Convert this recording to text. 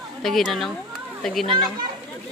Taginanang. Taginanang.